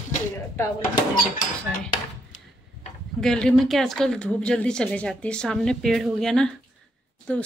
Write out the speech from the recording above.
Towel सारे gallery में क्या आजकल धूप जल्दी चले जाती है, सामने पेड़ हो गया ना तो।